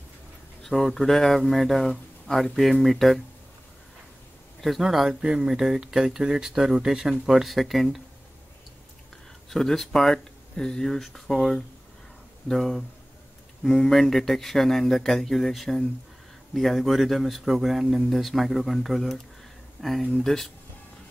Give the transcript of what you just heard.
So today I have made a RPM meter. It is not RPM meter, it calculates the rotation per second. So this part is used for the movement detection and the calculation. The algorithm is programmed in this microcontroller, and this